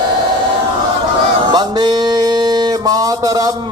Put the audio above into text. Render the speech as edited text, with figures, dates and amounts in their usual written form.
বন্দে মাতরম।